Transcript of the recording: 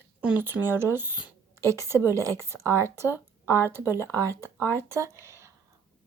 Unutmuyoruz. Eksi bölü eksi artı, artı bölü artı artı.